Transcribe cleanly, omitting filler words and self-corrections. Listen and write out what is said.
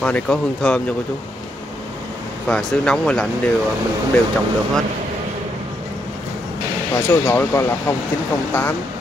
Hoa này có hương thơm nha cô chú. Và xứ nóng và lạnh đều mình cũng đều trồng được hết. Và số điện thoại của con là 0908.